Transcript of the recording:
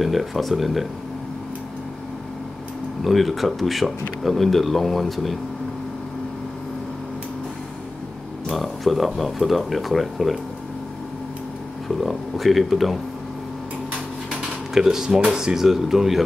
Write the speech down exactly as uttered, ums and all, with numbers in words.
Than that, faster than that. No need to cut too short, only the long ones only. Uh, further up now, further up, yeah, correct, correct. Further up. Okay, okay, put down. Get the smallest scissors, you don't have.